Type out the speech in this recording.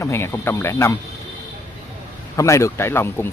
năm 2005. Hôm nay được trải lòng cùng.